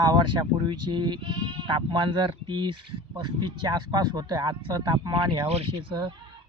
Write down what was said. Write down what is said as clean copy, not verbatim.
10 वर्षापूर्वीची तापमान जर 30-35च्या आसपास होतं, आजचं तापमान ह्या वर्षीचं.